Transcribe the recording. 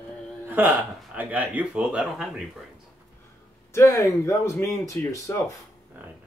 I got you fooled. I don't have any brains. Dang, that was mean to yourself. I know.